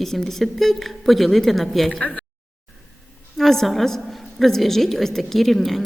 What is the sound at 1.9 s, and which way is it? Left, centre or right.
Speech, centre.